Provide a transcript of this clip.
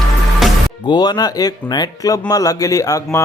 ગોવાના એક નાઇટ ક્લબમાં લાગેલી આગમાં.